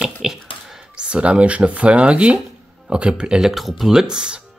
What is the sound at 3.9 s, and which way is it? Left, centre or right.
Speech, centre.